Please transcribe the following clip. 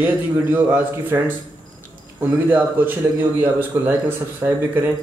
ये थी वीडियो आज की फ्रेंड्स, उम्मीद है आपको अच्छी लगी होगी। आप इसको like and subscribe भी करें।